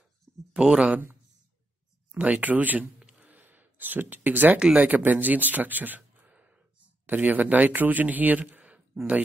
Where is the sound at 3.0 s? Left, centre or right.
Right.